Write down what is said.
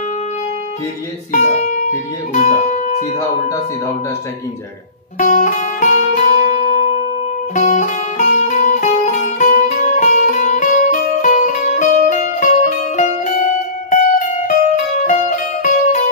फिर ये सीधा, फिर ये उल्टा, सीधा उल्टा सीधा उल्टा स्ट्राइकिंग जाएगा।